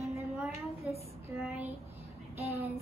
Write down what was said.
And the moral of this story is